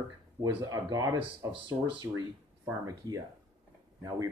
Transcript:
Was a goddess of sorcery, pharmakia. Now we